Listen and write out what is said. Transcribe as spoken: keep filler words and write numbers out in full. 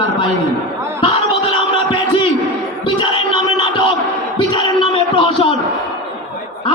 পাইনি। তার বদলে আমরা পেয়েছি বিচারের নামে নাটক, বিচারের নামে প্রহসন।